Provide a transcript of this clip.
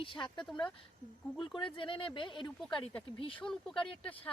এই শাকটা তোমরা গুগল করে জেনে নেবে এর উপকারিতা কি, ভীষণ উপকারী একটা শাক।